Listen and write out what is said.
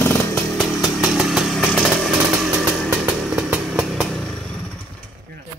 You're not.